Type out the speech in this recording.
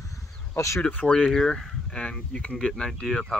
I'll shoot it for you here and you can get an idea of how